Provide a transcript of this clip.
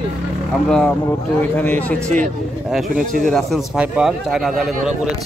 আমরা মূলত এখানে এসেছি, শুনেছি যে রাসেলস ভাইপার চায়না জালে ধরা পড়েছে।